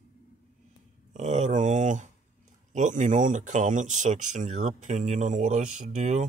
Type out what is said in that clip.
I don't know. Let me know in the comment section your opinion on what I should do.